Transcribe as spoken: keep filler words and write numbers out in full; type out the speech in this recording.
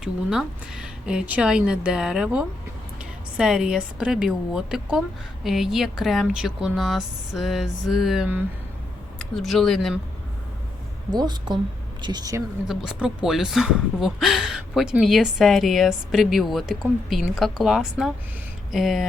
Тюна, е, чайне дерево, серія з пребіотиком. Е, Є кремчик у нас е, з, з бджолиним воском, чи з чим, з прополісом. Потім є серія з пребіотиком, пінка класна.